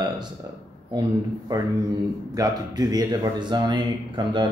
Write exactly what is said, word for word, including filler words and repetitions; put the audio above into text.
Unë për një gati dy vjet e Partizani kam dalë.